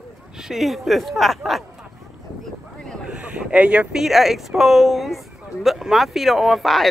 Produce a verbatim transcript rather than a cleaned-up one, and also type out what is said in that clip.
She is hot. And your feet are exposed. Look, my feet are on fire.